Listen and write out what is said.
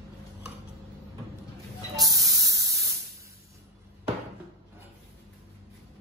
(no speech)